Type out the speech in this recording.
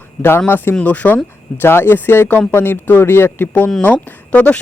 Dermasim lotion, যা ACI কোম্পানির তৈরি একটি পণ্য। তো দর্শক,